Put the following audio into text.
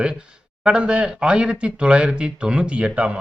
கடந்த 1998ஆம்.